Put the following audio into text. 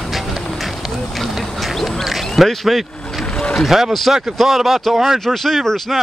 Makes me have a second thought about the orange receivers now.